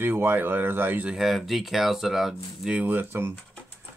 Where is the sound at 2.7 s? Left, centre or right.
Right.